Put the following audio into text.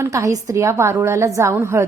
पण काही स्त्रिया वारुळाला जाऊन हळदी.